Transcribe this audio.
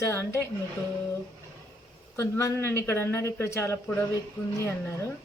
అంటే మీకు కొంతమంది నన్ను ఇక్కడ అన్నారు, ఇక్కడ చాలా పొడవు ఎక్కువ ఉంది అన్నారు.